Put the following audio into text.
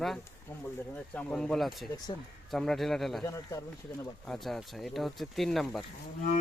কম্বল দেখেন, চামড়া। কম্বল আছে। দেখছেন? চামড়া ঢেলা ঢেলা। যেখানে চারবেন সেখানে বাড়তি। আচ্ছা আচ্ছা, এটা হচ্ছে 3 নাম্বার।